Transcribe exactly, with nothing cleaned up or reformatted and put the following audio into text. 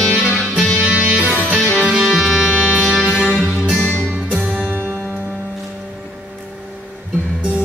(no speech)